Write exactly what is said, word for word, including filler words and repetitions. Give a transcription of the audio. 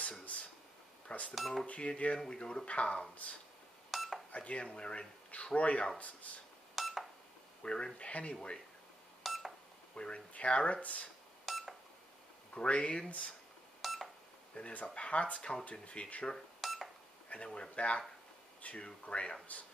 Press the mode key again, we go to pounds. Again, we're in troy ounces. We're in pennyweight. We're in carats, grains, then there's a parts counting feature, and then we're back to grams.